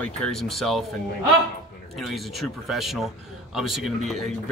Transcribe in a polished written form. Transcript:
He carries himself, and he's a true professional. Obviously going to be a